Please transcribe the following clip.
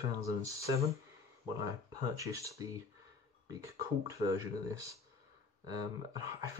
2007, when I purchased the big corked version of this. I